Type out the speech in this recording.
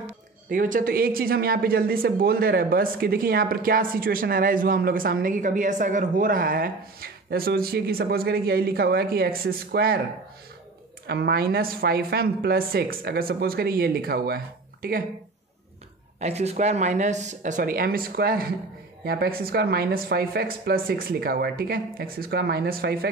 देखिए बच्चा, तो एक चीज़ हम यहाँ पे जल्दी से बोल दे रहे हैं बस कि देखिए यहाँ पर क्या सिचुएशन अराइज हुआ हम लोग के सामने कि कभी ऐसा अगर हो रहा है, या सोचिए कि सपोज करें कि यही लिखा हुआ है कि x square minus 5m plus 6, अगर सपोज करिए ये लिखा हुआ है, ठीक है, x square minus sorry m square, यहाँ पे x square minus 5x plus 6 लिखा हुआ है, ठीक है, x square minus 5x।